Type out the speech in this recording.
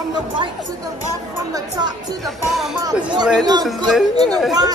From the right to the left, from the top to the bottom, I'm This is lit, this is lit.